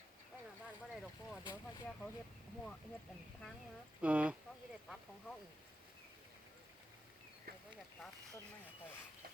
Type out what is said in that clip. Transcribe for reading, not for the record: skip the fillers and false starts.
ไว้หน้าบ้านบ่ได้ดอกพ่อเดี๋ยวถ้าแกเขาเฮ็ดหัวเฮ็ดอันทางมา เออ เขาสิได้ตัดของเขาอีกเขาก็อยากตัดต้นไม้เขา